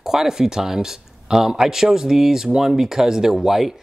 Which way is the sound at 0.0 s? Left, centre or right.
Centre.